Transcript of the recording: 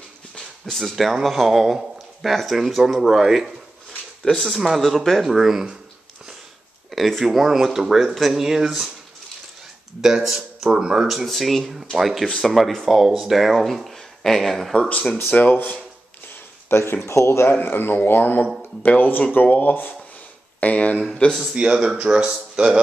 This is down the hall. Bathroom's on the right. This is my little bedroom. And if you're wondering what the red thing is, that's for emergency. Like if somebody falls down and hurts themselves, they can pull that and an alarm bells will go off. And this is the other dress, the